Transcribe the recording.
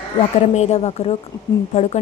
ఒకరి మీద ఒకరు పడుకొని.